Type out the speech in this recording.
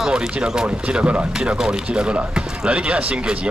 五二，这个五二，这个过来，这个五二，这个过来。来，你今仔先价钱。